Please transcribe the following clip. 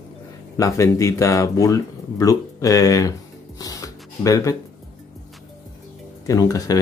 Las benditas Blue Velvet, que nunca se